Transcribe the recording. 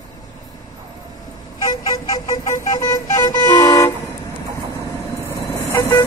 (no speech)